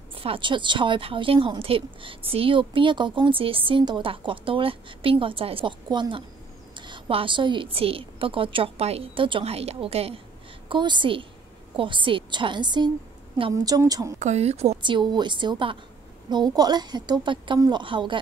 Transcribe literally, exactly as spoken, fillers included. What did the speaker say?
發出賽跑英雄帖，只要邊一個公子先到達國都呢，邊個就係國君啦。話雖如此，不過作弊都仲係有嘅。高氏、郭氏搶先暗中從莒國召回小白，魯國呢亦都不甘落後嘅。